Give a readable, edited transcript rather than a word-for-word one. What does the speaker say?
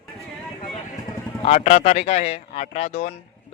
18 तारीख आहे, 18/2.